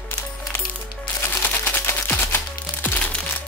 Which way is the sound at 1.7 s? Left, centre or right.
Left.